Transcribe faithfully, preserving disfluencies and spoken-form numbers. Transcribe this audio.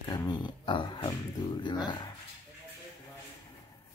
Kami. Alhamdulillah.